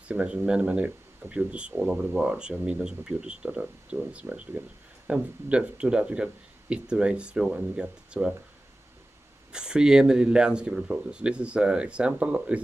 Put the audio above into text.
Simulation many, many computers all over the world. So you have millions of computers that are doing simulation together. And to that you can iterate through and get to a free energy landscape of the process. So this is an example. This